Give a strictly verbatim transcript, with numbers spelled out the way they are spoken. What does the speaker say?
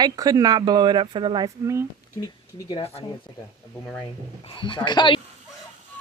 I could not blow it up for the life of me. Can you can you get up? I need to take a, a boomerang. Oh my God.